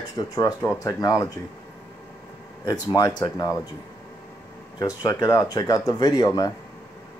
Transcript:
Extraterrestrial technology. It's my technology. Just check it out. Check out the video, man.